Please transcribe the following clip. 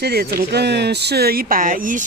这里总共是110。